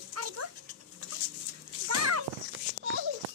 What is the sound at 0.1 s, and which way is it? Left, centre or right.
Dog, right.